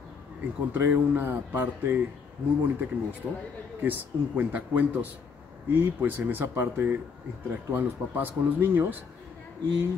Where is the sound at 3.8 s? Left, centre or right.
Right.